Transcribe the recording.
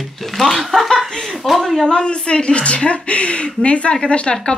Oğlum yalan mı söyleyeceğim? Neyse arkadaşlar.